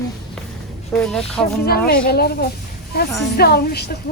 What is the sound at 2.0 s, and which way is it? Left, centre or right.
A woman's voice, left.